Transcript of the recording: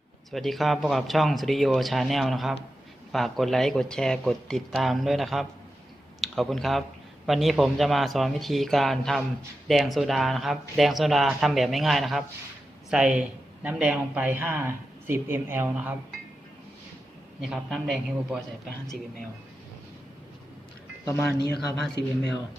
สวัสดีครับพบกับช่องสุริโยชาแนลนะครับ ฝากกดไลค์ กดแชร์ กดติดตามด้วยนะครับ ขอบคุณครับ วันนี้ผมจะมาสอนวิธีการทำแดงโซดานะครับ แดงโซดาทำแบบไม่ง่ายนะครับ ใส่น้ำแดงลงไป 50 ml นะครับ นี่ครับ น้ำแดงเฮลซ์บลูบอยใส่ไป 50 ml ประมาณนี้นะครับ 50 ml.